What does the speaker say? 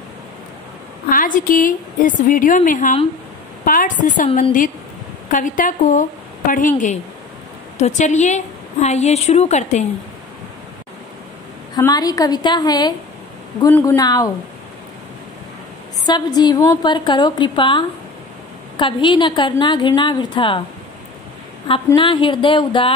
आज की इस वीडियो में हम पाठ से संबंधित कविता को पढ़ेंगे। तो चलिए आइए शुरू करते हैं। हमारी कविता है गुनगुनाओ। सब जीवों पर करो कृपा, कभी न करना घृणा वृथा। अपना हृदय उदार।